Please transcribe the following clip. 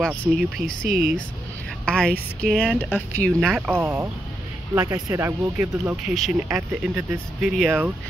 Out some UPCs. I scanned a few, not all. Like I said, I will give the location at the end of this video.